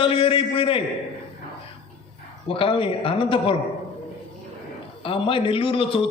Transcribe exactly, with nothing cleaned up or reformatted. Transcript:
వేరైపోయినాయి. ఒక ఆమె అనంతపురం, ఆ అమ్మాయి నెల్లూరులో చదువుతుంది.